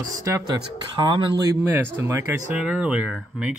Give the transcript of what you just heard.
A step that's commonly missed, and like I said earlier, make